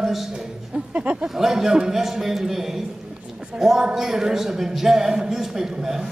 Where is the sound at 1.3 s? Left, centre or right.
Centre.